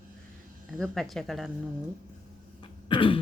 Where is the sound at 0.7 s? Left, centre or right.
Centre.